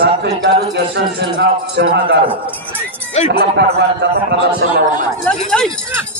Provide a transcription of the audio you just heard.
సాత్విక్ గారు, జస్వంత్ సింహ గారు పుల్లంపాడు వారి జత ప్రదర్శనలో ఉన్నాయి.